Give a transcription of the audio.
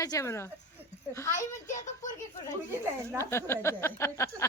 म्हणा. आई म्हणते आता पोरगी कोणाची? नाही, नात कुणाची आहे?